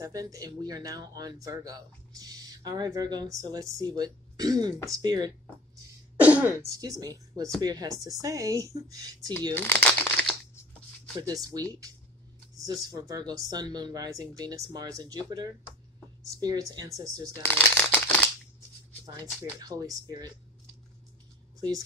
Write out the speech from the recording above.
7th, and we are now on Virgo. All right, Virgo, so let's see what Spirit, excuse me, what Spirit has to say to you for this week. This is for Virgo, Sun, Moon, Rising, Venus, Mars, and Jupiter. Spirits, ancestors, guides, Divine Spirit, Holy Spirit, please.